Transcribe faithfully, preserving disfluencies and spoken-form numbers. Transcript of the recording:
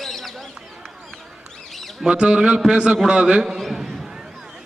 மற்றவர்கள் பேசக்கூடாது.